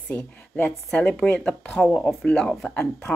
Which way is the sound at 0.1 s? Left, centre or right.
Centre.